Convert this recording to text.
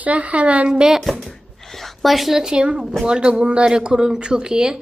Hemen bir başlatayım. Bu arada bunda rekorum çok iyi.